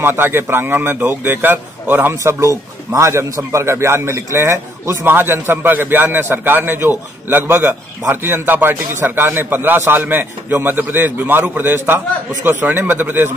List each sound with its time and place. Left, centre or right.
0.0 s speech: right
2.1 s a man's voice: right